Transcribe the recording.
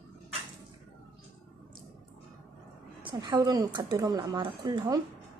تنحاولوا نقادوا لهم العمارة كلهم.